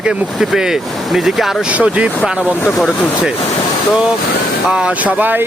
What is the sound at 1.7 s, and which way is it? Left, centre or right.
Speech, right.